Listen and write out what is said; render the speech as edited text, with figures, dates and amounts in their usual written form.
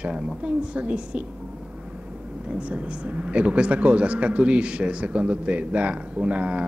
Diciamo. Penso di sì. Penso di sì. Ecco, questa cosa scaturisce secondo te da una